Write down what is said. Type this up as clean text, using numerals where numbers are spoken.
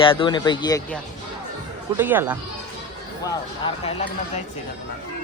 त्या दोन्हीपैकी एक घ्या. कुठे गेला? वा, काय लग्नात जायचंय का तुला?